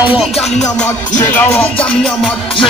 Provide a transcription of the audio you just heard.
Jam nyɔmɔt. Jam nyɔmɔt.